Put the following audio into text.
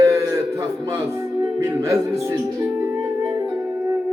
takmaz, bilmez misin?